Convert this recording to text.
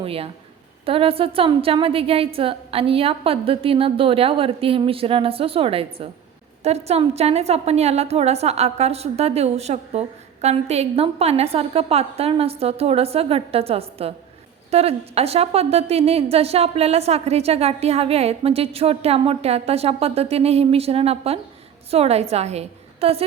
तर असं चमच्यामध्ये घ्यायचं आणि या पद्धतीनं दोऱ्यावरती हे मिश्रण असं सोडायचं. तर चमच्यानेच आपण याला थोडासा आकारसुद्धा देऊ शकतो, कारण ते एकदम पाण्यासारखं पातळ नसतं, थोडंसं घट्टच असतं. तर अशा पद्धतीने जशा आपल्याला साखरेच्या गाठी हव्या आहेत, म्हणजे छोट्या मोठ्या, तशा पद्धतीने हे मिश्रण आपण सोडायचं आहे. तसेच.